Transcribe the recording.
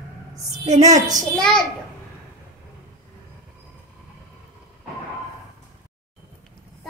Spinach. Spinach.